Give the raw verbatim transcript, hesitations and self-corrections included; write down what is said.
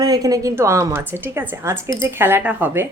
এখানে কিন্তু আম আছে, ঠিক আছে। আজকের যে খেলাটা হবে।